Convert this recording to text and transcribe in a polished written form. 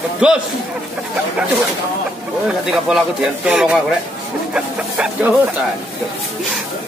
Wedhus. Oh, ketika pola aku dicolong aku rek. Cuk.